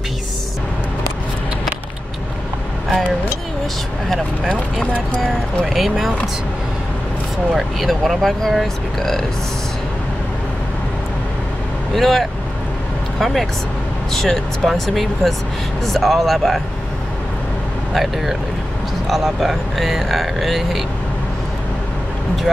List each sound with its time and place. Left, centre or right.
5.7 s speech: centre
7.5 s speech: centre
11.9 s speech: centre
17.9 s speech: centre